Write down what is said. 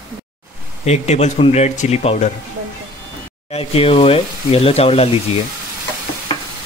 1 tablespoon red chilli powder. तैयार किए हुए येलो चावल डाल दीजिए।